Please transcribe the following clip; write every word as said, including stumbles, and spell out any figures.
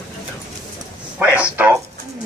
Questo.